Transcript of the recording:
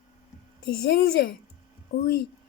Desenize. Uy.